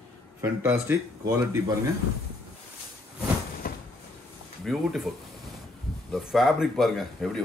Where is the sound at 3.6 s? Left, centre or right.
Left.